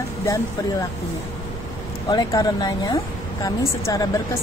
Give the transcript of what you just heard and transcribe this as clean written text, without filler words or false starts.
dan perilakunya. Oleh karenanya, kami secara berkesinambungan.